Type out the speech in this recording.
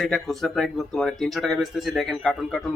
এটা খুচরা প্রাইস বর্তমানে 300 টাকা বেচতেছি। দেখেন কার্টুন কার্টুন।